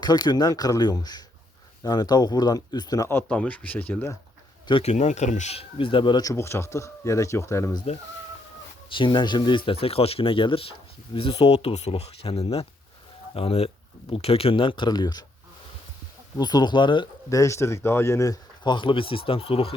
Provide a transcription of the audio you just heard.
Kökünden kırılıyormuş. Yani tavuk buradan üstüne atlamış bir şekilde. Kökünden kırmış. Biz de böyle çubuk çaktık. Yedek yoktu elimizde. Çin'den şimdi istesek kaç güne gelir. Bizi soğuttu bu suluk kendinden. Yani bu kökünden kırılıyor. Bu sulukları değiştirdik. Daha yeni farklı bir sistem suluk.